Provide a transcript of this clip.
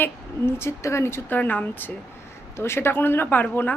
নিচের থেকে নিচুর থেকে নামছে, তো সেটা কোনোদিনও পারবো না।